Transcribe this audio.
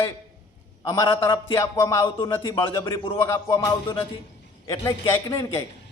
અમારા તરફથી આપવામાં આવતું નથી, બળજબરીપૂર્વક આપવામાં આવતું નથી. એટલે ક્યાંક ને ક્યાંક.